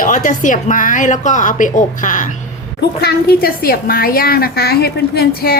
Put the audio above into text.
อ๋อจะเสียบไม้แล้วก็เอาไปอบค่ะ ทุกครั้งที่จะเสียบไม้ย่างนะคะ ให้เพื่อนๆแช่